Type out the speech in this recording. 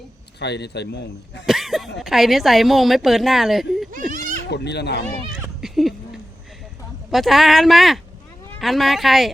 ใครในใส่โม่งเนี่ย ใครนี่ใส่โม่งไม่เปิดหน้าเลย คนนิรนามบ่ ภาษาหันมา หันมาใคร